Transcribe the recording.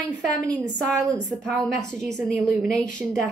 Feminine, the Silence, the Power Messages and the Illumination deck.